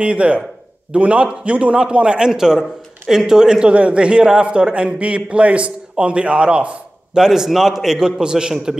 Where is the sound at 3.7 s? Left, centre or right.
Right.